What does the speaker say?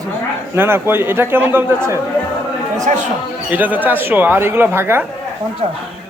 না না, কই এটা কেমন দাম যাচ্ছে? 400। এটা তো 400। আর এগুলো ভাগা? 50।